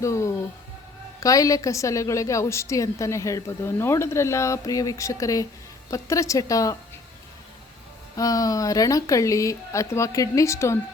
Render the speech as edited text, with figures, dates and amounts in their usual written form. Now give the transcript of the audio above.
ಇದು ಕಾಯಿಲೆ ಕಸಾಲೆಗಳಿಗೆ ಔಷಧಿ ಅಂತಲೇ ಹೇಳ್ಬೋದು. ನೋಡಿದ್ರಲ್ಲ ಪ್ರಿಯ ವೀಕ್ಷಕರೇ, ಪತ್ರಚಟ, ರಣಕಳ್ಳಿ ಅಥವಾ ಕಿಡ್ನಿ ಸ್ಟೋನ್.